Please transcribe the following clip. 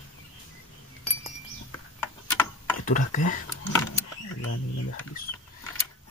Itu dah ke. Ya, ini udah habis.